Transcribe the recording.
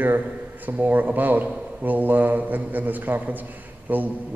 Hear some more about in this conference. We'll